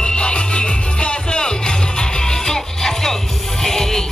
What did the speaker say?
Go, so, let's go. Hey.